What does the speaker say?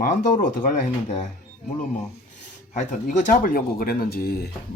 만도로 들어가려 했는데 물론 뭐 하여튼 이거 잡으려고 그랬는지.